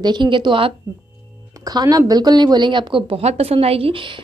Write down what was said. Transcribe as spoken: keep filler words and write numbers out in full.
देखेंगे तो आप खाना बिल्कुल नहीं भूलेंगे, आपको बहुत पसंद आएगी।